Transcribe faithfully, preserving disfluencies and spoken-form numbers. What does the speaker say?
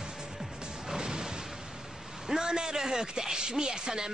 Na ne röhögtess! Mi ez, ha nem